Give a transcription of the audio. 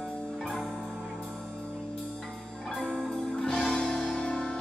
(no speech)